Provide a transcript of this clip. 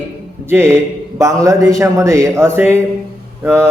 जे बांगलादेशामध्ये असे.